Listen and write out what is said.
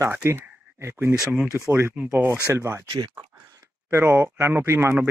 E quindi sono venuti fuori un po' selvaggi, ecco. Però l'anno prima hanno